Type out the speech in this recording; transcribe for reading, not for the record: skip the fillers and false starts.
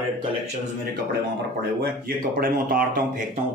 Collections, मेरे कपड़े वहां पर पड़े हुए हैं। ये कपड़े मैं उतारता हूँ, फेंकता हूँ।